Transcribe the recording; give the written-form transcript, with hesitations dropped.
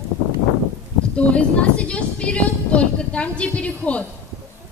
Кто из нас идет вперед только там, где переход?